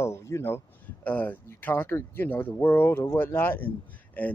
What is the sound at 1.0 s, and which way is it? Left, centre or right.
Speech, centre.